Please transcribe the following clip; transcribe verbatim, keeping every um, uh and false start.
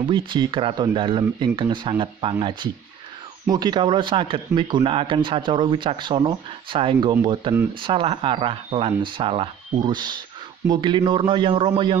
Wiji kraton dalem ingkang sanget pangaji. Mugi kawula saged migunakaken sacara wicaksana saengga boten salah arah lan salah urus. Mugi linurna Yang Rama, Yang.